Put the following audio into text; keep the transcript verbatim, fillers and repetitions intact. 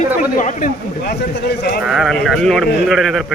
Sir, ಅಲ್ಲಿ ಅಲ್ಲಿ ನೋಡಿ, ಮುಂದ್ಗಡೆ.